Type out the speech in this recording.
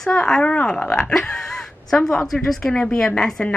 I don't know about that. Some vlogs are just gonna be a mess and